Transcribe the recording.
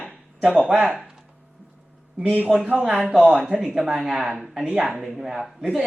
จะบอกว่า มีคนเข้างานก่อนฉันถึงจะมางาน อันนี้อย่างหนึ่งใช่ไหมครับหรือตัว